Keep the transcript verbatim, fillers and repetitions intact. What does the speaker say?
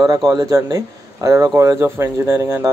Arora college అండి, Arora College of Engineering and.